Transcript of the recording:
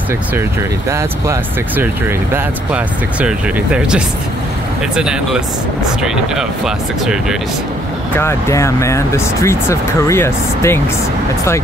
Surgery, that's plastic surgery, that's plastic surgery. It's an endless street of plastic surgeries. God damn, man, the streets of Korea stinks. It's like